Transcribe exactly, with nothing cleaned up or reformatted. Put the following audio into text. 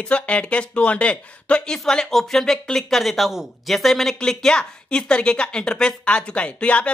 Add cash two hundred, तो इस वाले ऑप्शन पे क्लिक कर देता हूँ। जैसे ही मैंने क्लिक किया इस तरीके का इंटरफेस आ चुका है। तो यहाँ पे।